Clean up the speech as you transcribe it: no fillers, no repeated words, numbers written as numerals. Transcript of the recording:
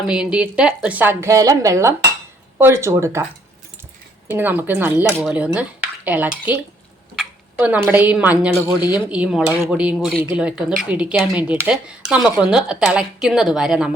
വേണ്ടിയിട്ട് ഒരു ശകലം വെള്ളം ഒഴിച്ചു കൊടുക്കാം. ഇനി നമുക്ക് നല്ല പോലെ ഒന്ന് ഇളക്കി നമ്മുടെ ഈ മഞ്ഞൾ പൊടിയും ഈ മുളക് പൊടിയും കൂടി ഇതിലൊക്കെ ഒന്ന് പിടിക്കാൻ വേണ്ടിയിട്ട് നമുക്കൊന്ന് തിളയ്ക്കുന്നത് വരെ.